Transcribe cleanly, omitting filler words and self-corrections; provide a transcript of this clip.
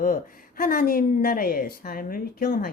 하나님 나라의 삶을 경험하게.